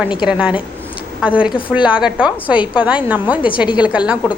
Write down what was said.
பண்ணிக்கிறேன் நான். அது வரைக்கும் ஃபுல் ஆகட்டும். ஸோ இப்போ தான் நம்ம இந்த செடிகளுக்கெல்லாம் கொடுக்க.